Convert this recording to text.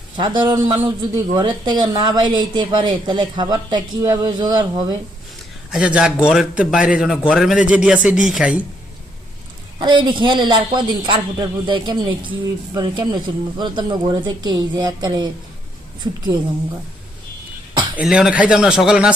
সাধারণ মানুষ যদি ঘরের থেকে না বাইরেইতে পারে তাহলে খাবারটা কিভাবে জোগাড় হবে? আচ্ছা যাক, ঘরের তো বাইরে যেন ঘরের মধ্যে যেডি আছে ডি খাই। আরে এটি খেয়াল এলে আর কয়দিন কারফু টারফু দেয় কেমনে কি মানে কেমনে চলবো? পরে তো আমরা ঘরে থেকে এই যে একবারে ছুটকে যাবো। এলে অনেক খাইতাম না সকালে।